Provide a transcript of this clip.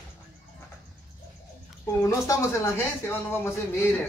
Como no estamos en la agencia, no vamos a decir, mire.